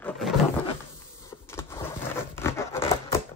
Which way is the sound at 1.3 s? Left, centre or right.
Left.